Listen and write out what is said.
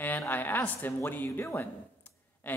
And I asked him, "What are you doing?" And